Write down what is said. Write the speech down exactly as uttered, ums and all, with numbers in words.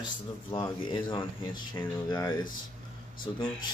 Rest of the vlog is on his channel, guys. So go.